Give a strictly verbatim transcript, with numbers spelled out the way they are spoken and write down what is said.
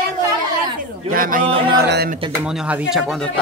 Ya me imagino cómo la de meter demonios a bicha cuando está.